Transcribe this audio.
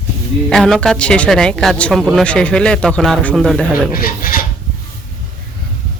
এখনো কাজ শেষ হয় নাই, কাজ সম্পূর্ণ শেষ হলে তখন আরো সুন্দর দেখা যাবে।